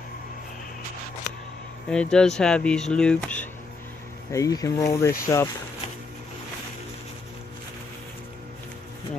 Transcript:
And it does have these loops that you can roll this up.